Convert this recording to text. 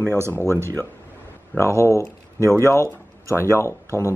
没有什么问题了。然后扭腰、转腰，通通。